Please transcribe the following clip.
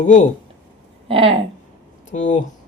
গো। হ্যাঁ। তো।